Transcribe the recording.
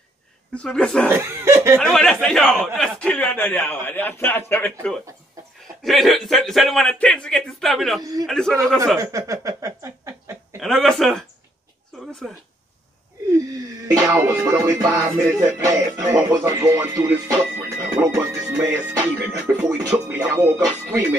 This one go so. And the one that say, yo, just kill you another man. You torture me too. So the man a tense to get the stab, you know. And this one go so. And I go so. So go so. Hours, but only 5 minutes had passed. Why was I going through this suffering? What was this man scheming? Before he took me, I woke up screaming.